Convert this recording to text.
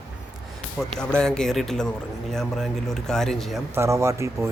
അവിടെ ഞാൻ കയറിയിട്ടില്ലെന്ന് പറഞ്ഞു. ഇനി ഞാൻ പറയാമെങ്കിൽ ഒരു കാര്യം ചെയ്യാം, തറവാട്ടിൽ പോയി.